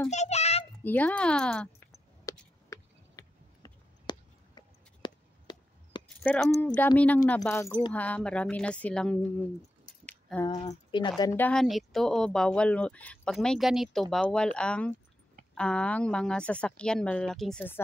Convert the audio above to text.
Yeah. Pero ang dami nang nabago ha. Marami na silang pinagandahan ito. Oh, bawal. Pag may ganito, bawal ang mga sasakyan, malalaking sasakyan.